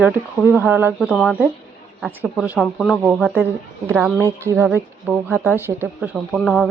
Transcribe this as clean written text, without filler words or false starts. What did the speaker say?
ভিডিওটি খুবই ভালো লাগবে তোমাদের। আজকে পুরো সম্পূর্ণ বৌভাতের গ্রামে কিভাবে বৌভাত হয় সেটা পুরো সম্পূর্ণ হবে।